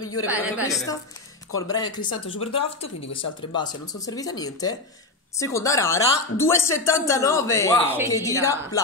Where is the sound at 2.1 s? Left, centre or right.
Left.